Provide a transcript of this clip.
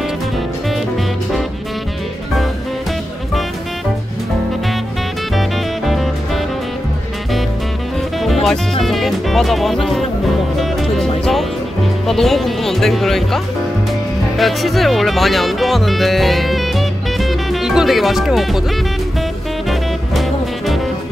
너무 맛있었어, 저게? 맞아, 맞아. 진짜? 나 너무 궁금한데, 그러니까? 내가 치즈를 원래 많이 안 좋아하는데 이건 되게 맛있게 먹었거든?